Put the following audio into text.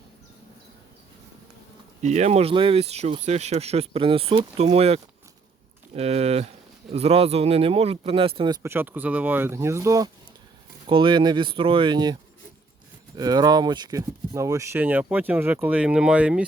І є можливість, що всіх ще щось принесуть, тому як зразу вони не можуть принести, вони спочатку заливають гніздо, коли не відстроєні рамочки на вощення, а потім вже, коли їм немає місця.